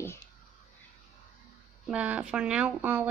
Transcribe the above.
But for now, all.